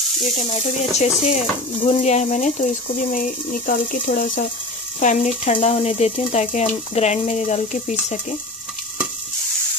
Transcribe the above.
ये टमाटो भी अच्छे से भून लिया है मैंने, तो इसको भी मैं निकाल के थोड़ा सा 5 मिनट ठंडा होने देती हूँ ताकि हम ग्राइंड में डाल के पीस सकें।